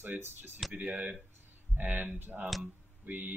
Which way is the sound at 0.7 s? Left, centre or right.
Right.